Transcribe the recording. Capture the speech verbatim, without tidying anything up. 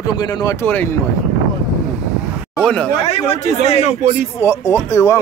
Tongoenda nowatora inini wacho. Ona. Wa- wa- eh, wangu.